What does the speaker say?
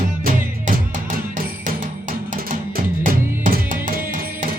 (no speech)